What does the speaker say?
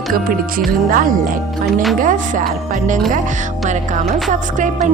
பிடிச்சிருந்தா லைக் பண்ணுங்க, ஷேர் பண்ணுங்க, மறக்காமல் சப்ஸ்கிரைப்.